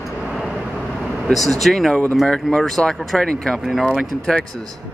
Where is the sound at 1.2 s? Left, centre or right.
Centre.